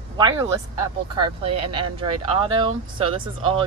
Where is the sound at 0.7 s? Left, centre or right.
Right.